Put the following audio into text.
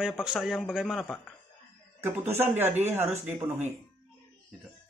Upaya paksa yang bagaimana, Pak? Keputusan DAD harus dipenuhi. Gitu.